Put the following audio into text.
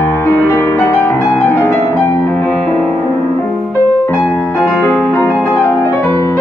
(no speech)